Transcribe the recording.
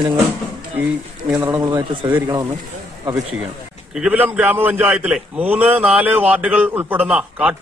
ജനങ്ങൾ ഈ നിയന്ത്രണങ്ങളുമായിട്ട് സഹകരിക്കണമെന്ന് അപേക്ഷിക്കുകയാണ്. കിഴുവിലം ഗ്രാമപഞ്ചായത്തിലെ 3, 4 വാർഡുകൾ ഉൾപ്പെടുന്ന